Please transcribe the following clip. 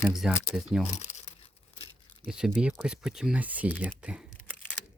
Взяти з нього. І собі якось потім насіяти.